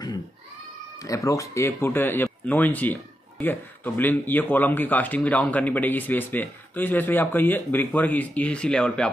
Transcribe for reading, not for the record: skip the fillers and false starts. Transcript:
Approx 1 foot या 9 इंची है, ठीक है। तो ये कॉलम की कास्टिंग भी डाउन करनी पड़ेगी इस बेस पे। तो इस बेस पे आपका ये ब्रिक वर्क इसी लेवल पे।